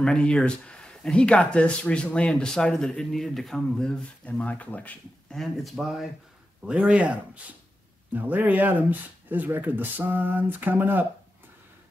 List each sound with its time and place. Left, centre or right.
0.0 s speech: centre
5.3 s speech: centre
6.6 s speech: centre